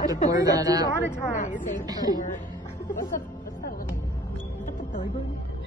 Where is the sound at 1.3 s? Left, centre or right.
Left.